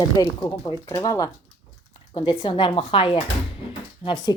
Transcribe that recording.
Я двері кругом повідкривала. Кондиціонер махає на всі.